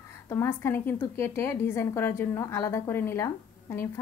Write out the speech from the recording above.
তো মাঝখানে কিন্তু কেটে ডিজাইন করার জন্য আলাদা করে নিলাম, মানে।